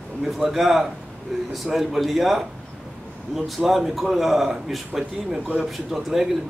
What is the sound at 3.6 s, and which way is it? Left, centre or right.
A man's voice, centre.